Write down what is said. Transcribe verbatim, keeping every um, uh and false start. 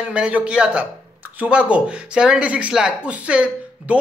मैंने जो किया था सुबह को छिहत्तर लाख, उससे दो।